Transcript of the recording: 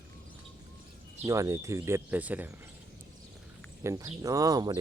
ยอดนี่ถูกเด็ดไปซะแล้ว เป็นไผน้อมาเด็ด